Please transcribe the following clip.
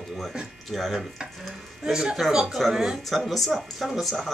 One. Yeah, I hear me. Look at the camera. Tell them what's up. Tell them what's up.